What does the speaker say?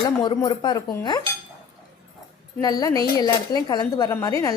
நல்லா மொறுமொறுப்பாக இருக்குங்க. நல்லா நெய் எல்லா இடத்துலையும் கலந்து வர்ற மாதிரி நல்லா.